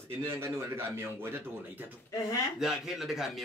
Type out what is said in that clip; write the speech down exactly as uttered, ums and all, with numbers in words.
Inenganiwe ndika miongo itatu na itatu. Ehe. Ya kela ndika.